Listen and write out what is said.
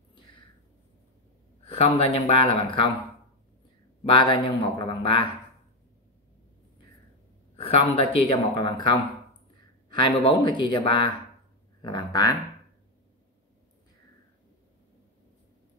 0 ta nhân 3 là bằng 0, 3 ta nhân 1 là bằng 3, 0 ta chia cho 1 là bằng 0, 24 ta chia cho 3 là bằng 8.